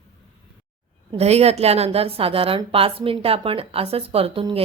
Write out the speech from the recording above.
दही घातल्यानंतर साधारण 5 मिनिटं आपण असंच परतून घ्यायचं.